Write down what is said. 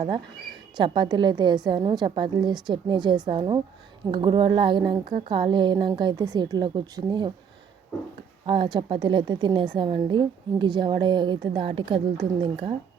కదా, చపాతీలు అయితే వేసాను. చపాతీలు చేసి చట్నీ చేశాను. ఇంకా గుడివాడలో ఆగినాక ఖాళీ అయినాక అయితే సీట్లో కూర్చుని ఆ చపాతీలు అయితే తినేసామండి. ఇంక విజయవాడ అయితే దాటి కదులుతుంది ఇంకా.